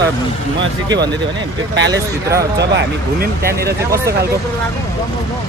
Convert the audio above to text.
म चाहिँ के भन्दै थिएँ भने त्यो प्यालेसभित्र जब हामी घुम्यौँ त्यहाँनिर चाहिँ कस्तो खालको।